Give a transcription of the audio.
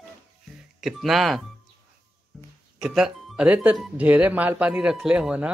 कितना कितना? अरे तो ढेरे माल पानी रखले हो ना।